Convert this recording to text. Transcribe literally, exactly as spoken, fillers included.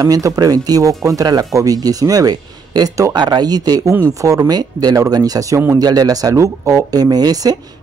Preventivo contra la COVID diecinueve. Esto a raíz de un informe de la Organización Mundial de la Salud, O M S,